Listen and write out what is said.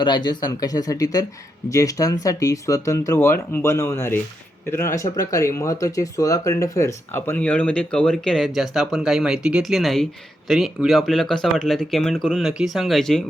राजस्थान. कशासाठी? तर ज्येष्ठांसाठी स्वतंत्र वॉर्ड बनवणारे. मित्रांनो, अशा प्रकारे महत्त्वाचे 16 करंट अफेअर्स आपण या व्हिडिओमध्ये कव्हर केले आहेत. जास्त आपण काही माहिती घेतली नाही, तरी व्हिडिओ आपल्याला कसा वाटला ते कमेंट करून नक्की सांगायचे.